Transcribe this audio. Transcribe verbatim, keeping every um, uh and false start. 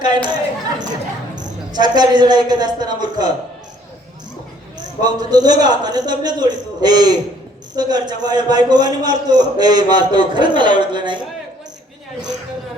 काय नाही. छक्का निजडा ऐकत असताना मूर्ख. भाऊ, तू तो दोघं हाताने तबले जोडितो. ए. तो घरच्या बाहेर बायकोवानी मारतो. ए, मारतो. खरंच मला ओळखलं नाही?